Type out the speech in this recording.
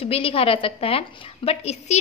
भी लिखा रह सकता है, बट इसी।